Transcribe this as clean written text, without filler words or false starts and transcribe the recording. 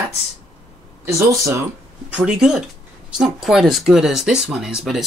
That is also pretty good. It's not quite as good as this one is, but it's